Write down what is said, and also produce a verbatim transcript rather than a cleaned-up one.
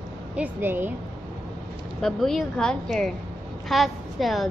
This day, Babuyog Hunter hustled.